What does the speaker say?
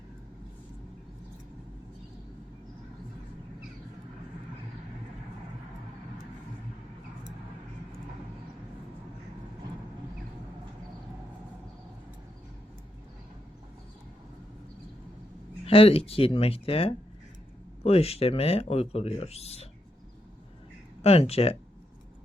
Her iki ilmekte bu işlemi uyguluyoruz. Önce